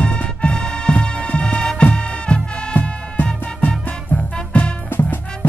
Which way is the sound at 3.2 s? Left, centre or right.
Left.